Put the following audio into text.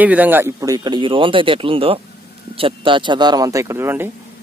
ఈ విధంగా ఇప్పుడు ఇక్కడ ఈ రోంత అయితే ఎట్లుందో చెత్త చెదారం అంతా ఇక్కడ చూడండి.